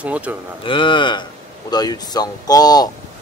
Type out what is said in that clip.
そうなっちゃうよね。ねえ、織田裕二さんか。